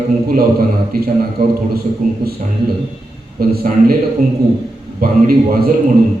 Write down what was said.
कुंकू लावताना तिच्या नाकावर थोडंसं कुंकू सांडलं, पण सांडलेलं कुंकू बांगडी वाजल म्हणून.